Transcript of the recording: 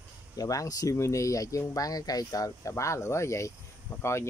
Giờ bán siêu mini vậy chứ không bán cái cây trà bá lửa vậy mà coi như.